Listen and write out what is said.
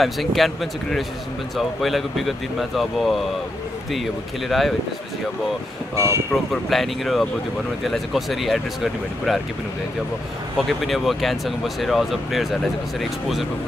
हामीसँग क्यान पनि छ, क्रिकेट एसोसिएसन पनि छ। अब पहिलाको विगत दिनमा त अब त्यही अब खेलेर आयो, त्यसपछि अब प्रोपर प्लानिङ र अब त्यो भनौँ न त्यसलाई चाहिँ कसरी एड्रेस गर्ने भन्ने कुराहरू केही पनि हुँदैन थियो। अब पक्कै पनि अब क्यानसँग बसेर अझ प्लेयर्सहरूलाई चाहिँ कसरी एक्सपोजरको।